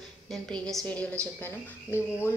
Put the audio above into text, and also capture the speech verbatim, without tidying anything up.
నేను ప్రీవియస్ వీడియోలో చెప్పాను. మీ ఓల్డ్.